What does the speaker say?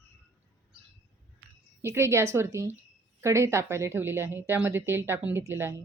इकडे गॅसवरती कढई तापायला ठेवलेली आहे, त्यामध्ये तेल टाकून घेतलेलं आहे.